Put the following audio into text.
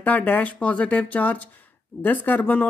Dash positive charge. This carbon.